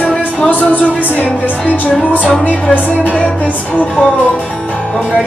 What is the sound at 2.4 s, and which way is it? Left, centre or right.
Music, left.